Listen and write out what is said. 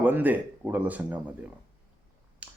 ಒಂದೇ ಕೂಡಲ ಸಂಗಮ ದೇವ.